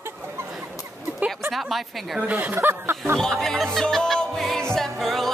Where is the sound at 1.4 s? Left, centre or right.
Centre.